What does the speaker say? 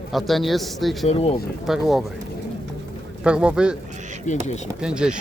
A ten jest z tych Perłowy. Perłowy. Perłowy 50. 50.